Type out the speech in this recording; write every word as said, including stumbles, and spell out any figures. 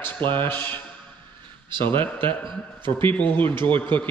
Backsplash. So that, that for people who enjoy cooking.